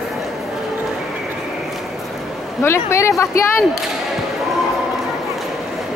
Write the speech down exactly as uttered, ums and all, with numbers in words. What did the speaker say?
No le esperes, Bastián.